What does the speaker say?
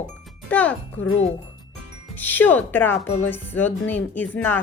Та круг. Що трапилось з одним із наших?